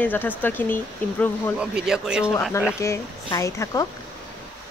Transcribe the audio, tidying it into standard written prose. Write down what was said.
যথেষ্টখিনি ইম্প্ৰুভ হ'ল। মই ভিডিঅ' কৰি চ' আছোঁ। আপোনালোকে চাই থাকক।